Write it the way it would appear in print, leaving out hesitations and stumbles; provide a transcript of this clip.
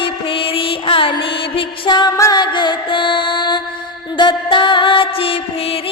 फेरी आली भिक्षा मागत, दत्ताची फेरी.